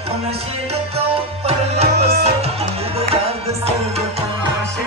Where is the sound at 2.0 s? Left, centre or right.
Right.